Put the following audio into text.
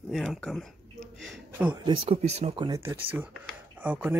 Yeah, I'm coming. Oh, the scope is not connected, so I'll connect.